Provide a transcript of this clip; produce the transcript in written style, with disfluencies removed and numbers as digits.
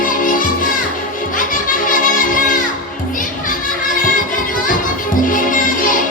ವನ ಮಹಾರಾಜ ಸಿಂಹ ಮಹಾರಾಜರು ಆಗಮಿಸುತ್ತಿದ್ದಾರೆ.